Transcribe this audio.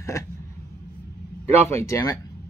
Get off me, damn it.